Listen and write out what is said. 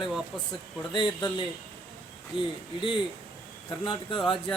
ವಾಪಸ್ ಕೊಡದೇ ಇದ್ದಲ್ಲಿ ಈ ಇಡೀ ಕರ್ನಾಟಕ ರಾಜ್ಯ.